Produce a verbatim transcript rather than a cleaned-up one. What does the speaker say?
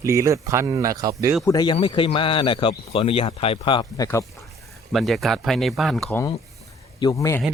ลีเลิศพันธ์นะครับเด้อผู้ใดยังไม่เคยมานะครับ ขออนุญาตถ่ายภาพนะครับ บรรยากาศภายในบ้านของ โยมแม่ให้